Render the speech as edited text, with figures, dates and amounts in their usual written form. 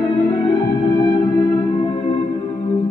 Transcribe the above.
(no speech)